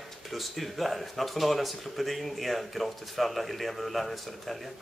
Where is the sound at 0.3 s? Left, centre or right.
Centre.